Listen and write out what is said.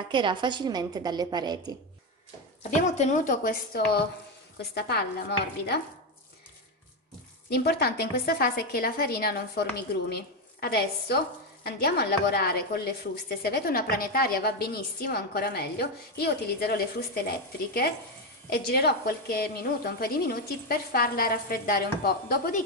Staccherà facilmente dalle pareti. Abbiamo ottenuto questa palla morbida. L'importante in questa fase è che la farina non formi grumi. Adesso andiamo a lavorare con le fruste. Se avete una planetaria va benissimo, ancora meglio. Io utilizzerò le fruste elettriche e girerò qualche minuto, un po' di minuti, per farla raffreddare un po'. Dopodiché